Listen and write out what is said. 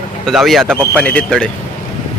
तर जाऊया आता, पप्पा नेतेत तडे.